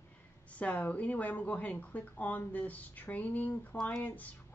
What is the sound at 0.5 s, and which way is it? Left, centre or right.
Speech, left.